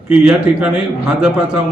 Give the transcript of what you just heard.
की या ठिकाणी भाजपाचा.